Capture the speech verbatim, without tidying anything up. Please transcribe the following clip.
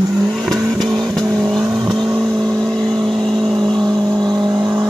(no speech)